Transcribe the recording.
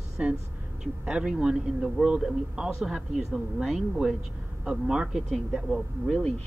sense to everyone in the world, and we also have to use the language of marketing that will really